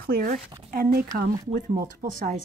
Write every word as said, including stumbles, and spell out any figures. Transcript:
Clear, and they come with multiple sizes.